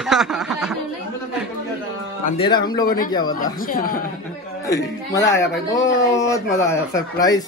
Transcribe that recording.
अंधेरा हम लोगों ने किया हुआ था। मजा आया भाई, बहुत मजा आया। सरप्राइज।